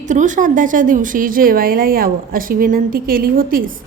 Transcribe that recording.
पितृश्राद्धाच्या दिवशी जेवायला यावं अशी विनंती केली होतीस.